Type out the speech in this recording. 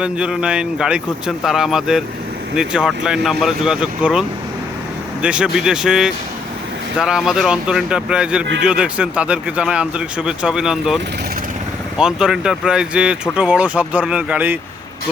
709 গাড়ি খুঁজছেন, তারা আমাদের নিচে হটলাইন নাম্বারে যোগাযোগ করুন। দেশে বিদেশে যারা আমাদের অন্তর এন্টারপ্রাইজের ভিডিও দেখছেন, তাদেরকে জানাই আন্তরিক শুভেচ্ছা, অভিনন্দন। অন্তর এন্টারপ্রাইজে ছোট বড় সব ধরনের গাড়ি।